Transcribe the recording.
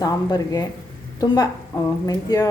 ಸಾಂಬಾರಿಗೆ ತುಂಬ ಮೆಂತ್ಯ.